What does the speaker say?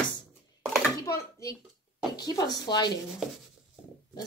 They keep on sliding.